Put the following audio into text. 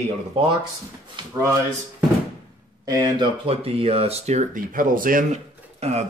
Out of the box, surprise, and plug the pedals in.